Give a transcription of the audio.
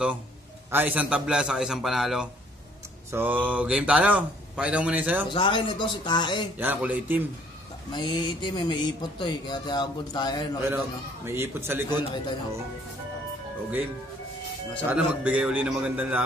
To. Ah, isang tabla saka isang panalo. So, game tayo. Pakita mo na yung sa'yo. So, sa akin ito si Tae. Yan, kulay itim. May itim eh, may ipot to eh. Kaya tinawag ko Tae. Nakita nyo. Pero, may ipot sa likod. Ayun, nakita nyo. Oo. So, game. Sana magbigay uli ng magandang laban.